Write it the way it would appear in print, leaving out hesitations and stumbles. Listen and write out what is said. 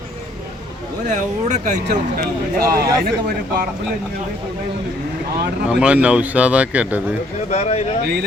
എവിടെ കഴിച്ച അതിനൊക്കെ പറമ്പിൽ. നമ്മളെ നൗഷാദാക്കേട്ടത്.